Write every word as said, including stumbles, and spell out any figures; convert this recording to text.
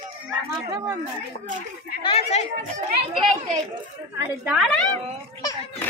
আরে দাঁড়া।